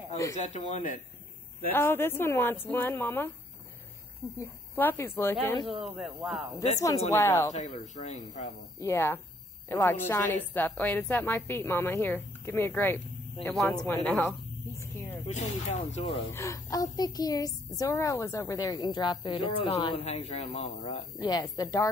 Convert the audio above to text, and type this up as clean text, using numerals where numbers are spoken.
Oh, is that the one that? Oh, this one wants one, Mama. Fluffy's looking. That was a little bit wild. This one's wild. Taylor's ring, probably. Yeah. It likes shiny stuff. Wait, it's at my feet, Mama. Here, give me a grape. It wants one now. He's scared. Which one you calling Zorro? Oh, big ears. Zorro was over there eating dry food. It's gone. Zorro's the one hangs around Mama, right? Yes, the dark.